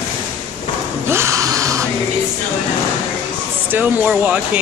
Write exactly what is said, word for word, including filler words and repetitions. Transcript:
Still more walking.